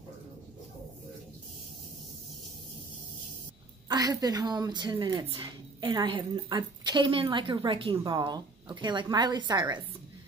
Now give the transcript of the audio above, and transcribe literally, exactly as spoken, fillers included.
I have been home ten minutes and I have, I came in like a wrecking ball, okay, like Miley Cyrus.